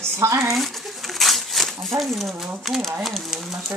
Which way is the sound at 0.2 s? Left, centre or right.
Right.